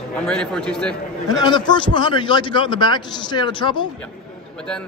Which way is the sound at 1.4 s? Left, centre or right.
Centre.